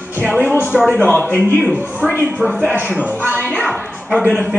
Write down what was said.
Kelly will start it off, and you, friggin' professionals, I know, are gonna